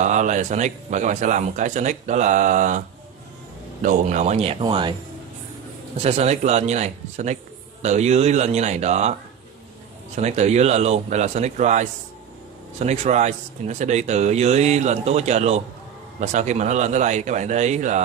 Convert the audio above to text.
Đó là Sonic, và các bạn sẽ làm một cái Sonic, đó là đồ nào mở nhạc ở ngoài. Nó sẽ Sonic lên như này, Sonic từ dưới lên như này đó. Sonic từ dưới lên luôn, đây là Sonic Rise. Sonic Rise thì nó sẽ đi từ dưới lên tuốt ở trên luôn. Và sau khi mà nó lên tới đây, các bạn để ý là.